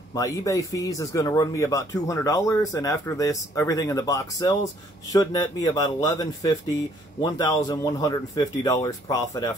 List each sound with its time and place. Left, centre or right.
0.1 s speech: centre